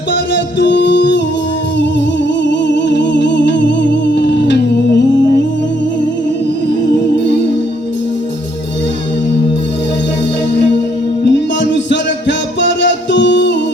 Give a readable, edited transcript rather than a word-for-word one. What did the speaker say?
পারে তুই মানুষের খেপারে তুই।